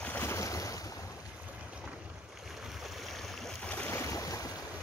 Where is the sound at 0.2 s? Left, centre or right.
Left.